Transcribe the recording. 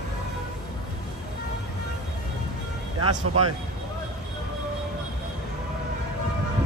Ja, ist vorbei.